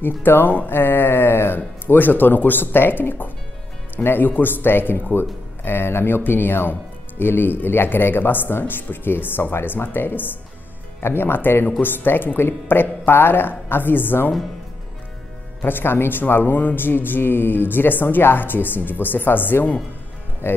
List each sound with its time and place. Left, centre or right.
0.0 s speech: left
15.6 s speech: left
20.4 s speech: left